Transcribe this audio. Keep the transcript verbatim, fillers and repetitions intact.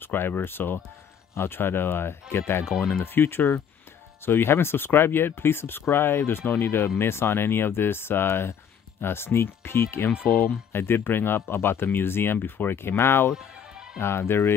Subscribers, so I'll try to uh, get that going in the future. So if you haven't subscribed yet, please subscribe. There's no need to miss on any of this uh, uh, sneak peek info. I did bring up about the museum before it came out. Uh, there